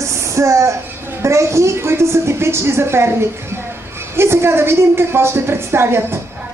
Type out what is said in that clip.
С дрехи, които са типични за Перник. И сега да видим какво ще представят.